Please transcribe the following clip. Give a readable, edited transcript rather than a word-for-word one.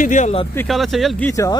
يلا البيكالا هي لقيتها.